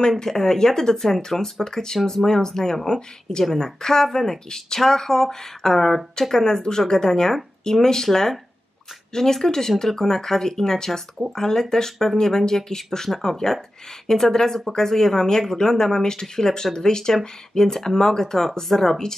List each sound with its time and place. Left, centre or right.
0.2 s speech: centre